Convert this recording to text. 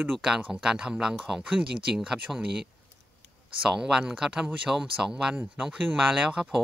ฤดูกาลของการทำรังของผึ้งจริงๆครับช่วงนี้2 วันครับท่านผู้ชม2 วันน้องผึ้งมาแล้วครับผม